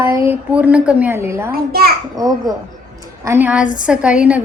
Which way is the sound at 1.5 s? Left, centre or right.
Right.